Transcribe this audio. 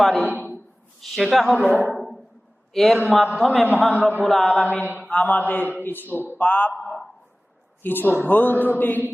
পারি, সেটা হলো এর মাধ্যমে মহান রব্বুল আলামিন আমাদের কিছু পাপ, কিছু ভুল ত্রুটি।